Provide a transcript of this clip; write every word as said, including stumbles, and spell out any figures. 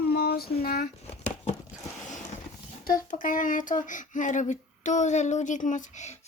Można. To jest pokazane, co robi tu, że ludzik może.